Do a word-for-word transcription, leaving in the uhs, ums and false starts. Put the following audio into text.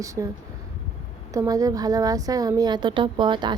কৃষ্ণ। তোমাদের ভালোবাসায় আমি এতটা পথ।